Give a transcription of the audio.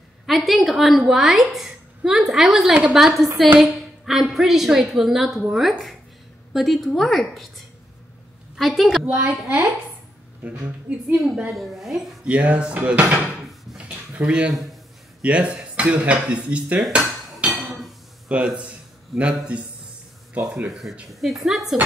I think on white ones, I was like about to say, I'm pretty sure it will not work, but it worked. I think white eggs, it's even better, right? Yes, but Korean, yes, still have this Easter, but not this popular culture. It's not so.